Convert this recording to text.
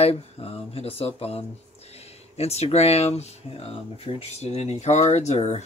Hit us up on Instagram if you're interested in any cards or